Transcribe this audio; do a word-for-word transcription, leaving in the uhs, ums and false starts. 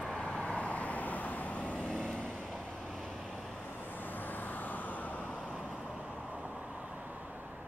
(no speech)